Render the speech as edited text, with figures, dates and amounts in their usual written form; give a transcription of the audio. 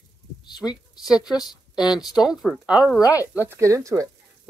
Sweet citrus and stone fruit. All right, let's get into it.